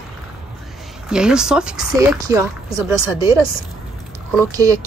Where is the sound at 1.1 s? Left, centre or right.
Centre.